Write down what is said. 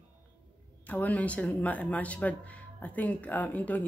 I won't mention much, but I think into.